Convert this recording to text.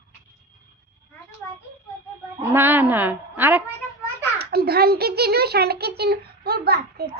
না না, আর ধানকে চিনু, শানকে চিনু, মোর বাপকে।